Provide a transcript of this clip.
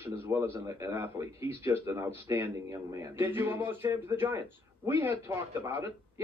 As well as an athlete. He's just an outstanding young man. Did you almost change him to the Giants? We had talked about it.